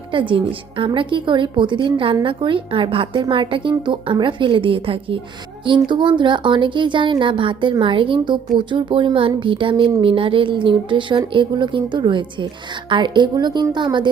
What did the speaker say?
একটা জিনিস আমরা কি করি, প্রতিদিন রান্না করি আর ভাতের মারটা কিন্তু আমরা ফেলে দিয়ে থাকি। কিন্তু বন্ধুরা অনেকেই জানে না ভাতের মারে কিন্তু প্রচুর পরিমাণ vitamin, mineral, nutrition এগুলো কিন্তু রয়েছে। আর এগুলো কিন্তু আমাদের